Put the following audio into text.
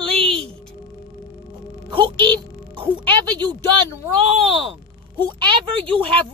Whoever you done wrong, whoever you have